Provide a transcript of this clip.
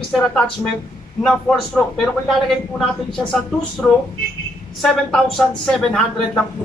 Twister attachment na 4-stroke. Pero kung ilalagay po natin siya sa 2-stroke, 7,700 lang po.